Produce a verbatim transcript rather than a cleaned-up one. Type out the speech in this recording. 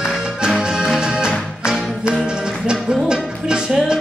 Végre bo prišel.